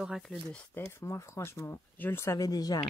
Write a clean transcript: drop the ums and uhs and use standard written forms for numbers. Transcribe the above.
L'oracle de Steph, moi franchement, je le savais déjà.